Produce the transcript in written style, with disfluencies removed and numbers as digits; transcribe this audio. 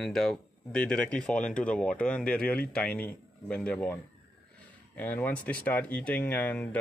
they directly fall into the water, and they're really tiny when they're born. And once they start eating and